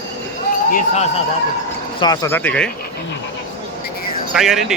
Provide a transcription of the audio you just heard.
हे सहा सहा दाते. सहा सहा जाते काय? काय गॅरंटी?